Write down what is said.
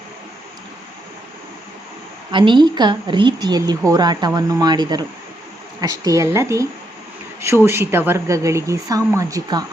ಅನೇಕ ರೀತಿಯಲ್ಲಿ ಹೋರಾಟವನ್ನು ಮಾಡಿದರು. ಅಷ್ಟೇ ಅಲ್ಲದೆ ಶೋಷಿತ ವರ್ಗಗಳಿಗೆ ಸಾಮಾಜಿಕ.